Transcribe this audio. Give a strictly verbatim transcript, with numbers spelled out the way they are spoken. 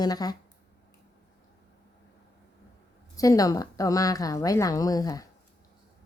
นะคะ เส้นต่อมาต่อมาค่ะ ไว้หลังมือค่ะ